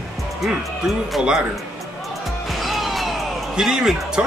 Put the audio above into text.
Through a ladder. He didn't even touch.